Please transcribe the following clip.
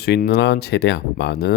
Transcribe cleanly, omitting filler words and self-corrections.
수 있는 한 최대한 많은.